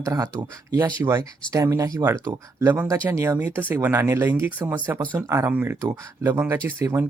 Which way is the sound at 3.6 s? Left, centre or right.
Right.